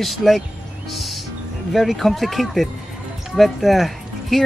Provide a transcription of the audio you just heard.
It's like very complicated, but here.